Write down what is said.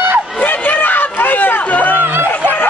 Pick it up, Rachel! Pick it